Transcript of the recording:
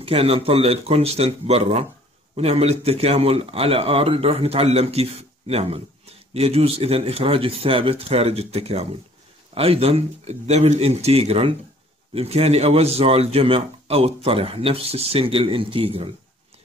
بإمكاننا نطلع ال constant برا ونعمل التكامل على R اللي راح نتعلم كيف نعمله. يجوز إذا إخراج الثابت خارج التكامل. أيضا ال double integral بإمكاني أوزع الجمع أو الطرح نفس ال single integral.